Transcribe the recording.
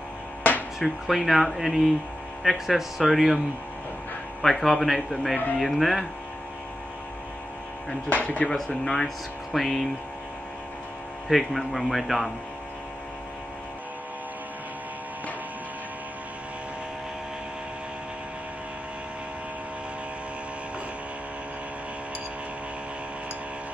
to clean out any excess sodium bicarbonate that may be in there, and just to give us a nice clean pigment when we're done.